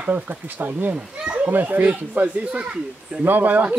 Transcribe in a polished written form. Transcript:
Para ela ficar cristalina, como é feito. Fazer isso aqui. Nova York.